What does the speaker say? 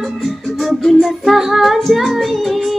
अब न सहा जाए।